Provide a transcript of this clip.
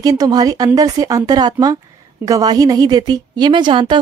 लेकिन तुम्हारी अंदर से अंतरात्मा गवाही नहीं देती, ये मैं जानता।